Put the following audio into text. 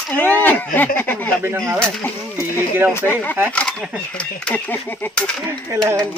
Sabi ng nga, gigigil ako sa'yo, ha? Kailangan.